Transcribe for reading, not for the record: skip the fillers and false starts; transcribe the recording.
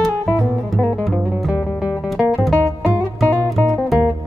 (no speech)